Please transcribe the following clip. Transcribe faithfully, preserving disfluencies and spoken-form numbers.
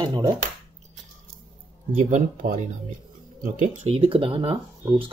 என்னோட given polynomial. Okay, so இதுக்கு தான் நான் ரூட்ஸ்.